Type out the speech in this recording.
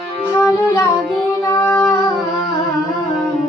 ভালো লাগে না।